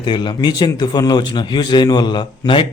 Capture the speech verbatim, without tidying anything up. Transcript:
వెళ్ళాం. మీచెంగ్ తుఫాన్ లో వచ్చిన హ్యూజ్ రెయిన్ వల్ల నైట్.